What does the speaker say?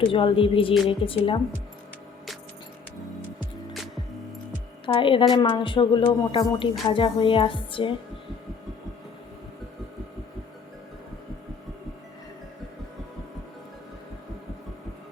জল দিয়ে ভিজিয়ে রেখেছিলাম। তা এধারে মাংসগুলো মোটামুটি ভাজা হয়ে আসছে।